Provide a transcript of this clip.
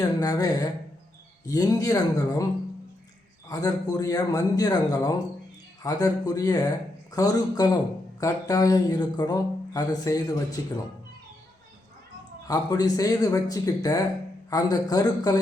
என்னவே எந்திரங்களும் அதற்குரிய மந்திரங்களும் அதற்குரிய கருக்களும் கட்டாயம் இருக்கணும். அதை செய்து வச்சுக்கணும். அப்படி செய்து வச்சுக்கிட்ட அந்த கருக்களை.